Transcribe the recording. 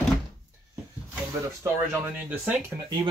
A little bit of storage underneath the sink, and even